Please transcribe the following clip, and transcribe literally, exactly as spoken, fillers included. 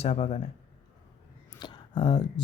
চা বাগানে।